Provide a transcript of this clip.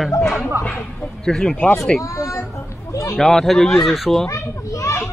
这是用 plastic，然后他就意思说。